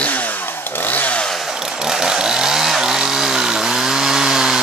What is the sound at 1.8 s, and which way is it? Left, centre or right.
Chainsaw, centre.